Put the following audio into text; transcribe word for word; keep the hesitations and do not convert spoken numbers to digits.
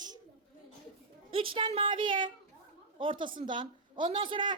Üçten maviye. Ortasından. Ondan sonra.